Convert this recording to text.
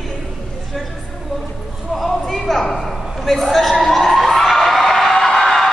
Church of School to Old Diva, who made such a wonderful.